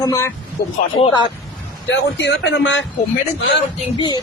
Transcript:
ทำไม ผมขอโทษ เจอคนจริงแล้วเป็นทำไม ผมไม่ได้เจอคนจริงพี่